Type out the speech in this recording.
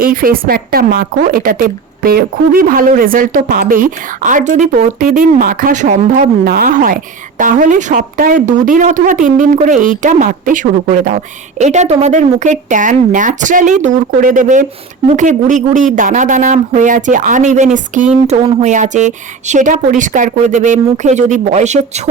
এই ফেস প্যাকটা মাখো, এটাতে খুবই ভালো রেজাল্ট তো পাবেই। আর যদি প্রতিদিন মাখা সম্ভব না হয় তাহলে সপ্তাহে 2 দিন অথবা 3 দিন করে এইটা মাখতে শুরু করে দাও। এটা তোমাদের মুখের ট্যান ন্যাচারালি দূর করে দেবে। মুখে গুড়ি গুড়ি দানা দানা হয়ে আছে, uneven skin tone হয়ে আছে, সেটা পরিষ্কার করে দেবে। মুখে যদি বয়সের